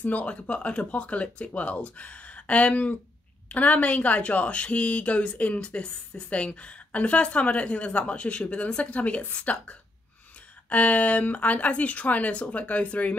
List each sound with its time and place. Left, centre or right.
0.0 s speech: left